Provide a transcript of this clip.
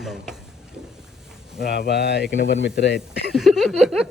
बाबा एक नंबर मित्र आहेत.